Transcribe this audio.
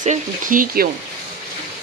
सिर्फ घी क्यों?